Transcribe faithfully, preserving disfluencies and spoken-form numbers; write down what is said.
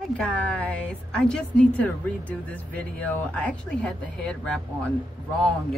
Hi guys, I just need to redo this video. I actually had the head wrap on wrong.